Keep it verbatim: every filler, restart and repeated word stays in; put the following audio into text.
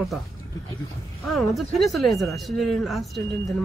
아, 먼저 페니슬린 라 실린 아스트렌.